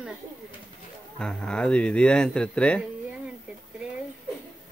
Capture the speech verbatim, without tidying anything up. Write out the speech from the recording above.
Ajá, divididas entre tres. Divididas entre tres.